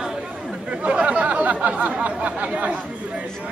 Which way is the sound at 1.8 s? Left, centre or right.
Right.